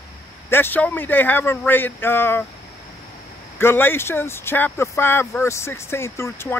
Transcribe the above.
That showed me they haven't read Galatians chapter 5, verse 16 through 20.